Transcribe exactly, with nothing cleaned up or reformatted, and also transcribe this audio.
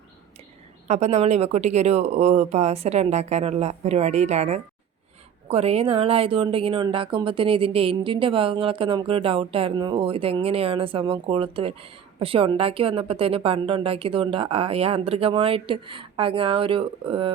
അപ്പം നമ്മൾ ഇമക്കുട്ടിക്കൊരു പാസര ഉണ്ടാക്കാനുള്ള പരിപാടിയിലാണ്. കുറേ നാളായതുകൊണ്ട് ഇങ്ങനെ ഉണ്ടാക്കുമ്പോഴത്തേന് ഇതിന്റെ എൻഡിന്റെ ഭാഗങ്ങളൊക്കെ നമുക്കൊരു ഡൗട്ടായിരുന്നു, ഓ ഇതെങ്ങനെയാണ് സംഭവം കൊളുത്ത്. പക്ഷെ ഉണ്ടാക്കി വന്നപ്പോഴത്തേന് പണ്ടുണ്ടാക്കിയത് കൊണ്ട് യാന്ത്രികമായിട്ട് അങ്ങ് ആ ഒരു.